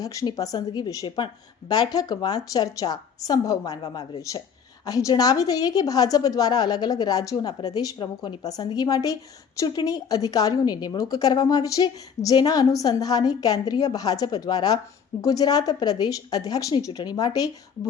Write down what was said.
અધ્યક્ષની પસંદગી વિશે પણ બેઠકમાં ચર્ચા સંભવ માનવામાં આવી રહી છે. અહીં જણાવી દઈએ કે ભાજપ દ્વારા અલગ અલગ રાજ્યોના પ્રદેશ પ્રમુખોની પસંદગી માટે ચૂંટણી અધિકારીઓની નિમણૂક કરવામાં આવી છે, જેના અનુસંધાને કેન્દ્રીય ભાજપ દ્વારા ગુજરાત પ્રદેશ અધ્યક્ષની ચૂંટણી માટે.